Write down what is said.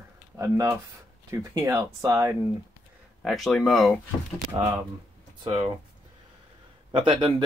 enough to be outside and actually mow. So got that done.